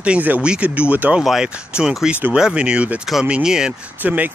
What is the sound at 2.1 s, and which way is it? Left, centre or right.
Speech, right.